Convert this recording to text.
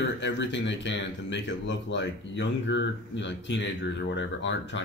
Everything they can to make it look like younger, like teenagers or whatever, aren't trying.